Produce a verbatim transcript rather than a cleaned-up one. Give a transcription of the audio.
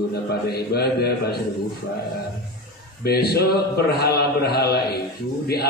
Pada ibadah pasir kufar. Besok berhala-berhala itu di.